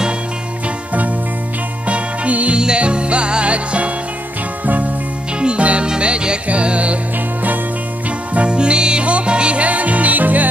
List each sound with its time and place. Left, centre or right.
1.9 s music: right
2.5 s music: right
5.4 s music: right
8.4 s music: right